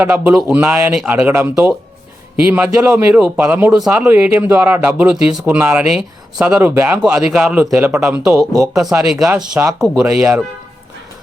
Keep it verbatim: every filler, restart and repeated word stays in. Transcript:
డబ్బులు ఉన్నాయని అడగడంతో, ఈ మధ్యలో మీరు పదమూడు సార్లు ఏటీఎం ద్వారా డబ్బులు తీసుకున్నారని సదరు బ్యాంకు అధికారులు తెలపడంతో ఒక్కసారిగా షాక్కు గురయ్యారు.